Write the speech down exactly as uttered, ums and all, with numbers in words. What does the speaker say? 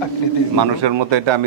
মানুষের মতো এটা আমি।